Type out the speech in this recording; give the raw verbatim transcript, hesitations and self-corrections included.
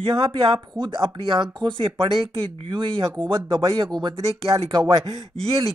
यहाँ पे आप खुद अपनी आंखों से पढ़े कि यूएई हुकूमत, दुबई हुकूमत ने क्या लिखा हुआ है। ये।